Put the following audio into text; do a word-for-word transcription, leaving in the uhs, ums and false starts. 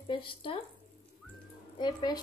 পেস্টটা এই পেস্ট।